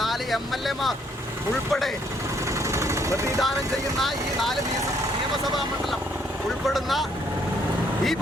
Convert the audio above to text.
4 MLA-മാർ ഉൾപ്പെടെ പ്രതിനിധാനം ചെയ്യുന്ന ഈ 4 നിയമസഭാ മണ്ഡലം ഉൾപ്പെടുന്ന ഈ